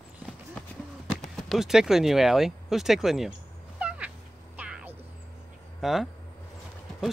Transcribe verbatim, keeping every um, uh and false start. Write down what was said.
Who's tickling you, Allie? Who's tickling you? Huh? Who's